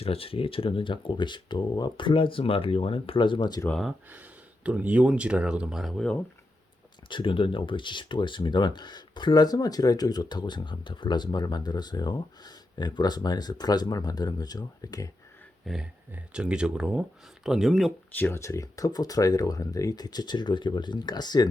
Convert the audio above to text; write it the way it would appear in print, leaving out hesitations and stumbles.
질화 처리, 처리 온도는 약 510도와 플라즈마를 이용하는 플라즈마 질화 또는 이온 질화라고도 말하고요. 처리 온도는 약 570도가 있습니다만 플라즈마 질화 쪽이 좋다고 생각합니다. 플라즈마를 만들어서요. 예, 플러스 마이너스 플라즈마를 만드는 거죠. 이렇게 정기적으로. 또한 염력 질화 처리, 터프 트라이드라고 하는데 이 대체 처리로 개발된 가스.